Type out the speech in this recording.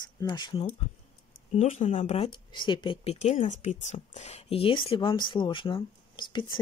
Наш ноп. Нужно набрать все 5 петель на спицу. Если вам сложно, спицы